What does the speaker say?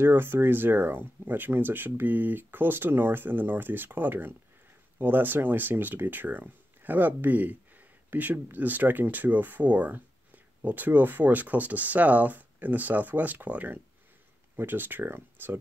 030, which means it should be close to north in the northeast quadrant. Well, that certainly seems to be true. How about B? B is striking 204. Well, 204 is close to south in the southwest quadrant, which is true. So